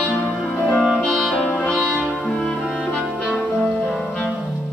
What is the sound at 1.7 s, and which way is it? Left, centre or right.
Music, right.